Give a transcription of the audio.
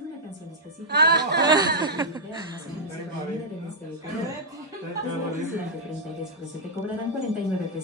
Una canción específica. Durante 30 días se te cobrarán 49 pesos.